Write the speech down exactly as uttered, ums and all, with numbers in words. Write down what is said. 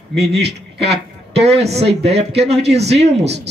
Ministro captou essa ideia, porque nós dizíamos.